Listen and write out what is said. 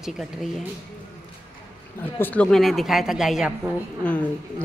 Cut रही है। और कुछ लोग मैंने दिखाया था गाइज आपको।